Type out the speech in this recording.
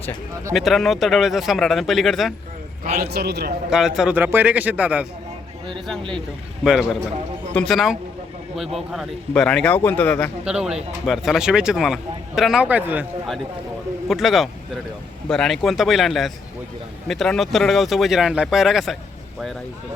अच्छा. मित्रांनो, तडवळ्याचा सम्राट आणि पलीकडचा? काळचा रुद्र. काळचा रुद्रा. पैरे कसे आहेत दादा आज? पैरे चांगले इथं. बरं बरं बरं तुमचं नाव? वैभव खराडे. बरं, आणि गाव कोणतं दादा? तडवळे. बरं, चला, शुभेच्छा तुम्हाला. मित्रा, नाव काय तुझं? आदित्य पवार. कुठलं गाव? तरडगाव. बरं, आणि कोणता बैल आणला आज? वजीर. मित्रांनो, तरडगावचं वजीर आणलाय. पायरा कसा आहे? पायरा.